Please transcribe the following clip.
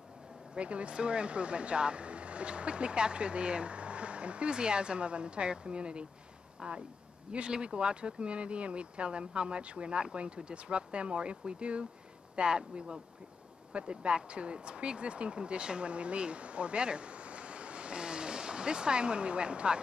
Regular sewer improvement job, which quickly captured the enthusiasm of an entire community. Usually we go out to a community and we tell them how much we're not going to disrupt them, or if we do, that we will put it back to its pre-existing condition when we leave, or better. And this time when we went and talked